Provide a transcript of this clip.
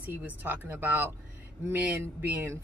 He was talking about men being